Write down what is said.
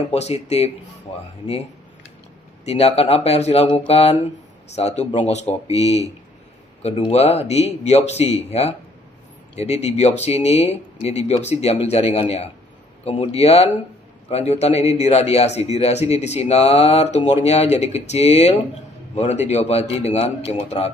Positif. Wah, ini tindakan apa yang harus dilakukan? Satu, bronkoskopi. Kedua, di biopsi ya. Jadi di biopsi ini di biopsi diambil jaringannya. Kemudian kelanjutan ini diradiasi. Diradiasi ini disinar, tumornya jadi kecil, baru nanti diobati dengan kemoterapi.